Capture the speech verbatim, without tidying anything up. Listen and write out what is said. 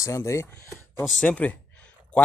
Aí. Então sempre.